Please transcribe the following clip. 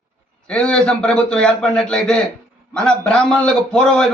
తెలుగుదేశం ప్రభుత్వం ఏర్పడినట్లయితే మన బ్రాహ్మణులకు పూర్వ.